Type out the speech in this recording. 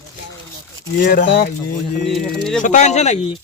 ये रहा, ये। ছতা আনছে নাকি?